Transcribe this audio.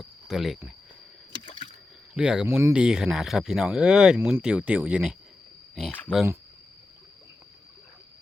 ตัวเล็กนี่ เรือก็หมุนดีขนาดครับพี่น้องเอ้ยหมุนติวติวๆอยู่นี่ นี่เบิ้ง